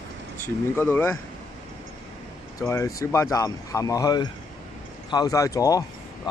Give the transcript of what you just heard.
前面嗰度咧就係小巴站，行埋去靠晒左。